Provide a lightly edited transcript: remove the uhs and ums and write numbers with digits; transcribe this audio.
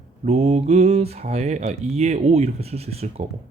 로그 4에 2의 5 이렇게 쓸 수 있을 거고.